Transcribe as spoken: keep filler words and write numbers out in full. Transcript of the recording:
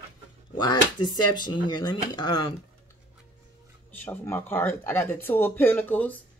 Why is deception here? Let me um shuffle my cards. I got the Two of Pentacles.